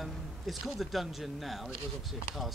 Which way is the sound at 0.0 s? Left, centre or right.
Centre.